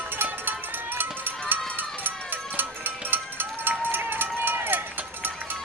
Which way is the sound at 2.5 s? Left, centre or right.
Right.